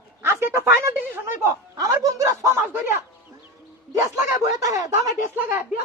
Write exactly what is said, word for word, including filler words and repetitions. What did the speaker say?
আজকে একটা final decision হইব। আমার বন্ধুরা ছ মাস ধরিয়া ড্রেস লাগায় বয়ে থাকে, জামা ড্রেস লাগায়। বিয়া।